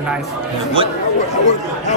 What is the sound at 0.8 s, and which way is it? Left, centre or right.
Speech, centre.